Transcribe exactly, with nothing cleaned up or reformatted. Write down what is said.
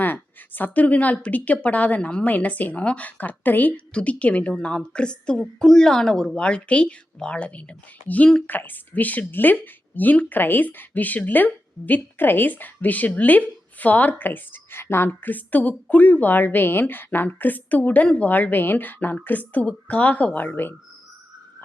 சத்துருவினால் பிடிக்கப்படாத நம்ம என்ன செய்யணும்? கர்த்தரை துதிக்க வேண்டும். நாம் கிறிஸ்துவுக்குள்ளான ஒரு வாழ்க்கை வாழ வேண்டும். In Christ we should live. In Christ we should live. With Christ we should live. For Christ. நான் கிறிஸ்துவுக்குள் வாழ்வேன், நான் கிறிஸ்துவுடன் வாழ்வேன், நான் கிறிஸ்துவுக்காக வாழ்வேன்.